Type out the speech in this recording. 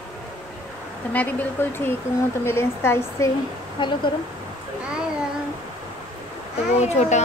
तो मैं भी बिल्कुल ठीक हूँ। तो मिले सताइश से, हेलो करो। तो वो छोटा।